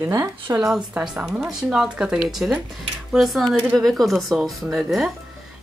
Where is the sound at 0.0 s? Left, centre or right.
Right.